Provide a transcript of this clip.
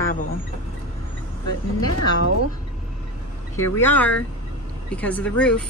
But now, here we are, because of the roof.